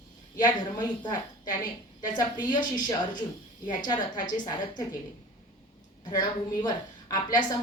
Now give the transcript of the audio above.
या धर्मयुद्धात त्याने त्याचा प्रिय शिष्य अर्जुन ह्याच्या रथाचे सारथ्य केले. रणभूमीवर आपल्या.